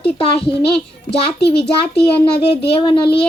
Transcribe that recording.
ತಾಹಿನೇ, ಜಾತಿ ವಿಜಾತಿ ಎನ್ನದೆ ದೇವನೊಲಿಯೇ.